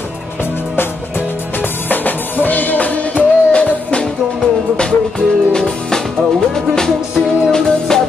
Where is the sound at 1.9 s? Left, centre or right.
Left.